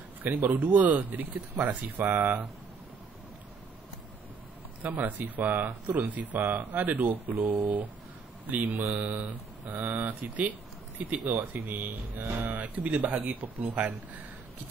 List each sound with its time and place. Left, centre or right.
0.2 s speech: right
4.9 s speech: right
8.7 s speech: right
9.0 s speech: right
11.5 s speech: right
12.4 s speech: right